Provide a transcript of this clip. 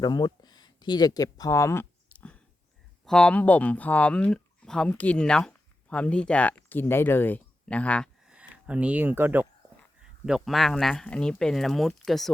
ละมุดที่จะเก็บพร้อม พร้อมบ่มพร้อมกินเนาะพร้อมที่จะกินได้เลยนะคะ ตอนนี้ก็ดก ดกมากนะ อันนี้เป็นละมุดกระส